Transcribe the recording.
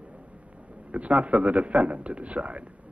It's not for the defendant to decide.